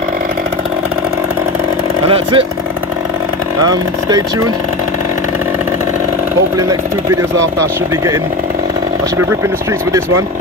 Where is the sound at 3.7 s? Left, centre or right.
Centre.